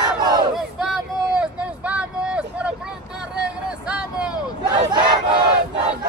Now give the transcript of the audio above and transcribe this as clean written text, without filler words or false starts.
Nos vamos, nos vamos, pero pronto regresamos. Nos vamos, nos